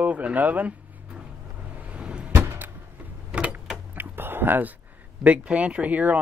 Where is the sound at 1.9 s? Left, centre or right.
Centre.